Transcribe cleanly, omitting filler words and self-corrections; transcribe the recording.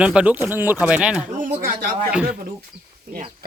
นั่นปลาดุกตัวหนึงมุดเข้าไปแน่น่ะ ลุงบ่กล้าจับจับเลยปลาดุก เนี่ย